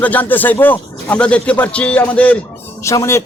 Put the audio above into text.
আমরা জানতে চাইবো, আমরা দেখতে পাচ্ছি আমাদের সামনে।